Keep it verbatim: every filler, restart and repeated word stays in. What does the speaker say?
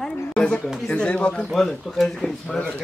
Kendinize iyi bakın. Vallahi tu kazık İsmail.